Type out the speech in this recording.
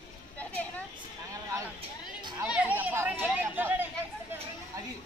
అది.